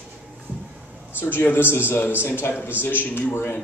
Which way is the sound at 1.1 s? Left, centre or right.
Left.